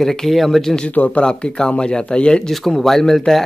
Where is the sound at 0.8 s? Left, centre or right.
Left.